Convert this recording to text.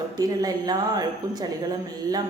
ചവിട്ടിയിലുള്ള എല്ലാ അഴുക്കും ചളികളും എല്ലാം.